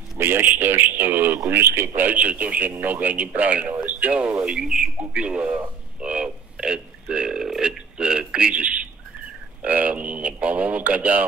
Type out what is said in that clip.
Я считаю, что грузинское правительство тоже много неправильного сделало и усугубило этот кризис. По-моему, когда